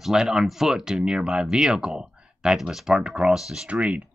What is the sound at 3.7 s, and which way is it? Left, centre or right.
Speech, right.